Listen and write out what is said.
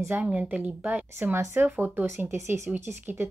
Enzim yang terlibat semasa fotosintesis, which is kita